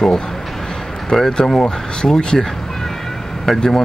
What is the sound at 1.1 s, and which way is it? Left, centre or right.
Speech, left.